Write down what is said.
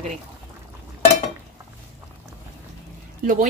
Agrego. Lo voy